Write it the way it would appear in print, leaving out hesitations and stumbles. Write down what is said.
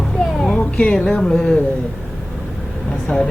โอเค เริ่มเลย มาใส่